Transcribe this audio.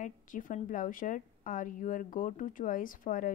Chiffon blouse shirt are your go-to choice for a